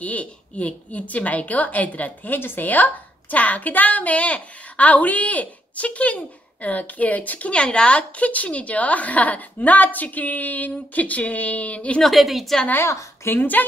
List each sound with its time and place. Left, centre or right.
0.0 s a woman's voice: left
12.0 s a woman's voice: centre
12.8 s a woman's voice: left
13.3 s a woman's voice: left